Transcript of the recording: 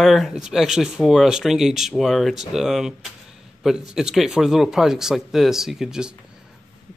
It's actually for strain gauge wire. But it's great for little projects like this. You could just